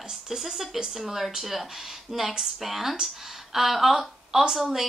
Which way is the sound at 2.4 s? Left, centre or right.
Centre.